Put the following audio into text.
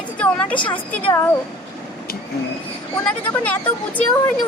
যে ওনাকে শাস্তি দেওয়া হোক। ওনাকে যখন এত বুঝিয়েও হয়নি।